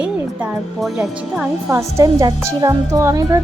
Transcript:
তারপর যাচ্ছি। তো আমি ফার্স্ট টাইম যাচ্ছিলাম, তো আমি।